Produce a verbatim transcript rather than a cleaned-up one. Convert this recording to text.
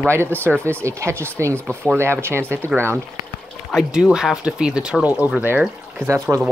Right at the surface, it catches things before they have a chance to hit the ground. I do have to feed the turtle over there, 'cause that's where the